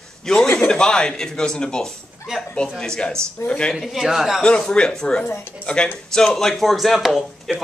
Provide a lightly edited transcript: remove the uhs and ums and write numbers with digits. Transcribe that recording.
You only can divide if it goes into both. Yep. Both of these guys. Really? Okay? It does. No, for real, for real. Okay. So, like, for example, if